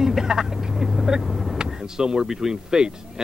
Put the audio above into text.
Back. And somewhere between fate.